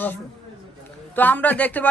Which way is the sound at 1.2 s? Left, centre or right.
Centre.